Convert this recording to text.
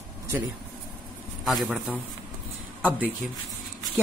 चलिए आगे बढ़ता हूँ। अब देखिए।